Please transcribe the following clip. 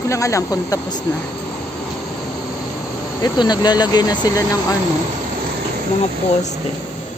Ko lang alam kung tapos na. Ito, naglalagay na sila ng ano, mga poste.